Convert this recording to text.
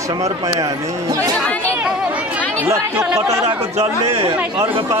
समर्पयामि। ल त्यो कटौराको जलले अर्घ।